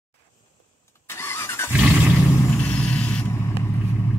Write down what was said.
(no speech)